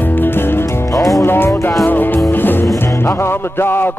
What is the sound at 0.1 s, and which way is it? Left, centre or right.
Music, left.